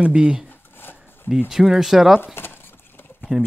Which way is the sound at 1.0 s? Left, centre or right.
Left.